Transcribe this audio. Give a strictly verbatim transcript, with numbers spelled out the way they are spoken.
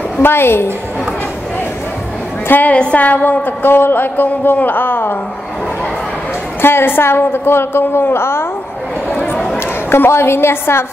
បី ថែរក្សាវង្សត្រកូលឲ្យគង់វង្សល្អ ថែរក្សាវង្សត្រកូលគង់វង្សល្អ កុំឲ្យវិនាសសាប។